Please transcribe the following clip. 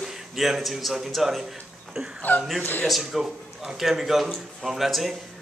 DNA चिन्न सकिन्छ। अनि न्युक्लिक एसिडको केमिकल फर्मुला चाहिँ।